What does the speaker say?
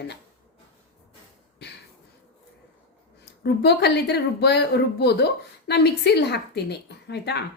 ರುಬ್ಬೋ ಕಲ್ಲಿದ್ದರೆ ರುಬ್ಬೋದು, ನಾನು ಮಿಕ್ಸಿಲಿ ಹಾಕ್ತೀನಿ, ಆಯಿತಾ.